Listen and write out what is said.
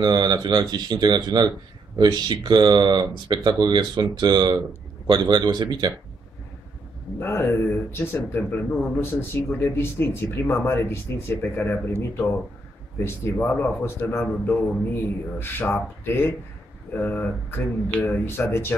Național, ci și internațional și că spectacolele sunt cu adevărat deosebite. Da, ce se întâmplă? Nu sunt singurele distinții. Prima mare distinție pe care a primit-o festivalul a fost în anul 2007, când i s-a decernat